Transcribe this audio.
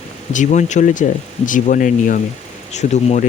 জীবন চলে যায় জীবনের নিয়মে, শুধু মরে।